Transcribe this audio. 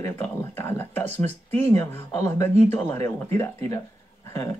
Redha Allah Ta'ala. Tak semestinya Allah bagi itu Allah redha. Tidak. Tidak.